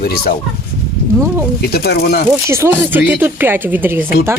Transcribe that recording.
Вирізав. Ну, І тепер вона в общей сложности ти стоїть. Тут 5 відрізав, Тут так?